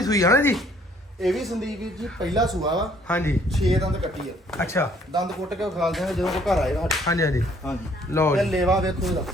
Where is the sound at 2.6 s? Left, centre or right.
Centre.